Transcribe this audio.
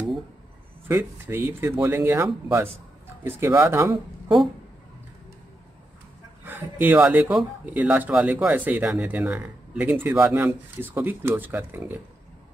फिर 3, फिर बोलेंगे हम बस। इसके बाद हमको ए वाले को, ये लास्ट वाले को ऐसे ही रहने देना है, लेकिन फिर बाद में हम इसको भी क्लोज कर देंगे।